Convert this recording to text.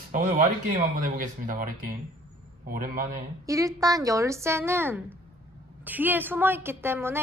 오늘 와리 게임 한번 해보겠습니다. 와리 게임. 오랜만에. 일단 열쇠는 뒤에 숨어있기 때문에.